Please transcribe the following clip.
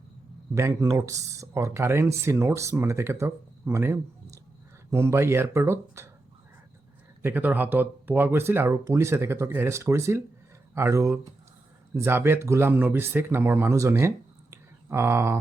Bank notes or currency notes মানে তেখেতক মানে মুম্বাই এয়াৰপৰ্টত তেখেতৰ হাতত পোৱা গৈছিল আৰু পুলিচে তেখেতক এৰেষ্ট কৰিছিল। আৰু জাবেদ গুলাম নবী শ্বেখ নামৰ মানুহজনে।